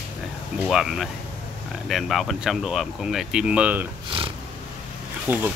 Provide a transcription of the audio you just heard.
Bù ẩm này, đèn báo phần trăm độ ẩm, công nghệ timer này. Khu vực.